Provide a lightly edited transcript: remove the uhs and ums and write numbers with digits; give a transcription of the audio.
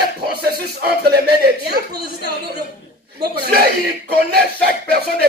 Un processus entre les mains de Dieu. Eya processus na maboko na Dieu, il connaît chaque personne.